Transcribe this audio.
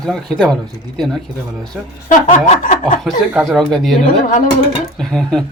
লঙ্কা খেতে ভালোবাসে, দিতে না, খেতে ভালোবাসে, তারা অবশ্যই কাঁচা লঙ্কা দিয়ে নেবে। ভালো বলেছে।